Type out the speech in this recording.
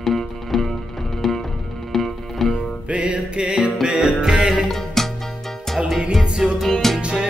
Perché all'inizio tu vincevi.